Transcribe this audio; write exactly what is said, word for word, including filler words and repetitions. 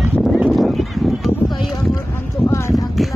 Kayo ang ang kuan, ang.